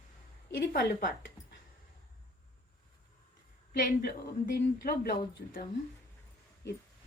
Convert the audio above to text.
ఇది పళ్ళు part, plain. దీంట్లో బ్లౌజ్ చూద్దాము. ఇది.